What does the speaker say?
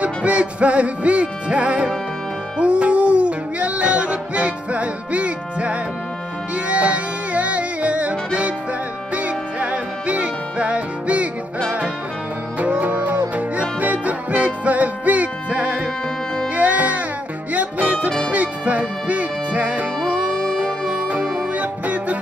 Big five, big time. Ooh, you love the big five, big time. Yeah. Big five, big time, big five, big five. Ooh, you played the big five, big time. Yeah, you played the big five, big time. Ooh, you played the